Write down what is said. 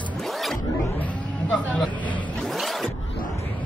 Buka.